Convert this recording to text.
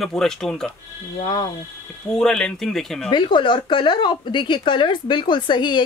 पूरा स्टोन का। वाह, पूरा लेंथिंग देखिए मैं। बिल्कुल, और कलर देखिए, कलर्स बिल्कुल सही।